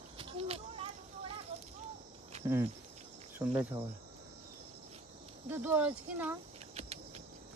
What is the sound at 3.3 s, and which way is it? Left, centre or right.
Cricket, centre.